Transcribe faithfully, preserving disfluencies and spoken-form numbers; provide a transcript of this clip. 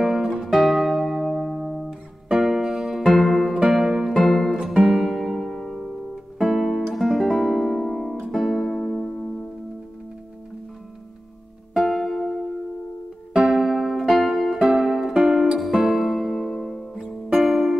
(no speech)